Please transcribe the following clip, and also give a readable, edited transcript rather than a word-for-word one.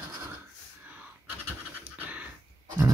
And